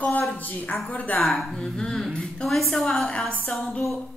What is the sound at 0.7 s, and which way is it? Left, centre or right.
Speech, left.